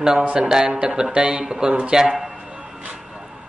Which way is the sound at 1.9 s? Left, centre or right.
Centre.